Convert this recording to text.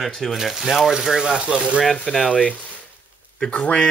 Or two in there. Now we're at the very last level. The grand finale. The grand.